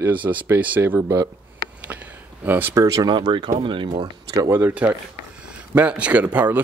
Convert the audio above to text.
Is a space saver, but spares are not very common anymore. It's got WeatherTech mat. It's got a power lift.